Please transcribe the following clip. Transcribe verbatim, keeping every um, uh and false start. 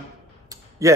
Yeah.